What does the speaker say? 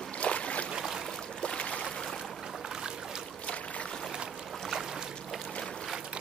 (no speech)